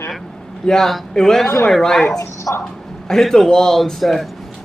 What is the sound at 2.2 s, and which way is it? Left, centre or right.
Speech, left.